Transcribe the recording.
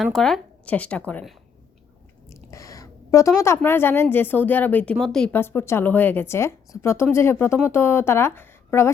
করার চেষ্টা করেন। প্রথমত আপনারা জানেন যে সৌদি আরবে ইতিমধ্যে ই পাসপোর্ট চালু হয়ে গেছে। প্রথমত তারা প্রবাসী।